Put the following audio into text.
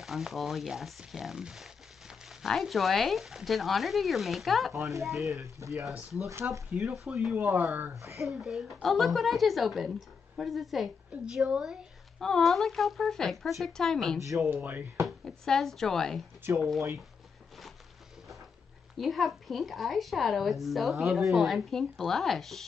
Uncle, yes, Kim. Hi, Joy. Did Honor do your makeup? Honor did, yes. Look how beautiful you are. Oh, look what I just opened. What does it say? Joy. Oh, look how perfect. Perfect timing. Joy. It says joy. Joy. You have pink eyeshadow. It's so beautiful. And pink blush.